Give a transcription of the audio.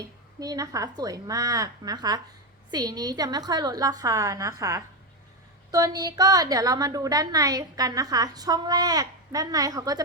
นี่นะคะสวยมากนะคะ สีนี้จะไม่ค่อยลดราคานะคะ ตัวนี้ก็เดี๋ยวเรามาดูด้านในกันนะคะ ช่องแรกด้านในเขาก็จะ